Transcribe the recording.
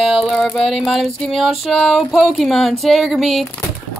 Hello everybody, my name is Give Me On Show, Pokemon. Today we're gonna be